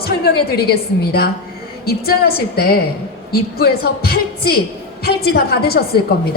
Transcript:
설명해 드리겠습니다. 입장하실 때 입구에서 팔찌 다 받으셨을 겁니다.